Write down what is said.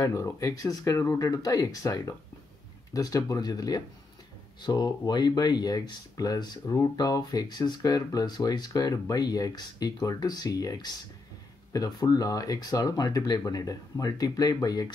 வரும். X square root எடுத்தால் X ஆகிடும். இந்த ஸ்டெப் புரிஞ்சது இல்லையா? So y by x plus root of x square plus y square by x equal to cx. இதை ஃபுல்லாக எக்ஸால் மல்டிப்ளை பண்ணிவிடு. Multiply by x.